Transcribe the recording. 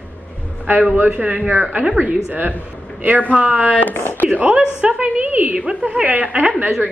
I have a lotion in here. I never use it. AirPods. All this stuff I need. What the heck? I have measuring